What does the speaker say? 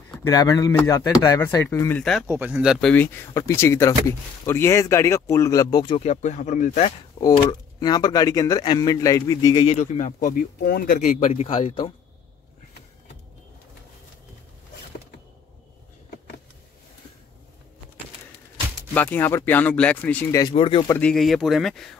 Grab handle मिल जाता है, driver side पे भी मिलता है और को पैसेंजर पे भी और पीछे की तरफ भी। और यह है इस गाड़ी का cool glove box जो कि आपको यहाँ पर मिलता है। और यहाँ पर गाड़ी के अंदर एम्बिएंट लाइट भी दी गई है जो कि मैं आपको अभी ऑन करके एक बार दिखा देता हूँ। बाकी यहाँ पर piano black finishing dashboard के ऊपर दी गई है पूरे में।